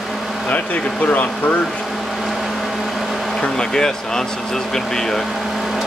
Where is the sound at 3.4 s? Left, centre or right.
Centre.